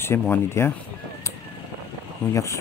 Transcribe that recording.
Ase moikhan etia.